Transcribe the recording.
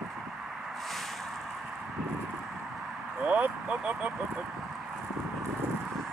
Up, up, up, up, up, up.